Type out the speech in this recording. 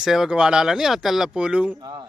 సేవకు వాడాలని ఆ తెల్ల పూలు.